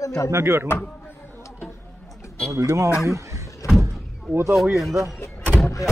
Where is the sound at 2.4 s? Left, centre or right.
Right.